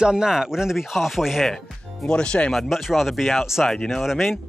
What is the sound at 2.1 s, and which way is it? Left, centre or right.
Speech, left.